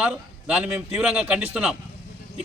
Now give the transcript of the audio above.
దాన్ని మేము తీవ్రంగా ఖండిస్తున్నాం.